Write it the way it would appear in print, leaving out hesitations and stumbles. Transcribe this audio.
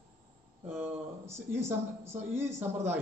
ഈ സമ്പ്രദായം.